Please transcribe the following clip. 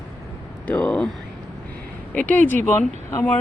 তো এটাই জীবন আমার।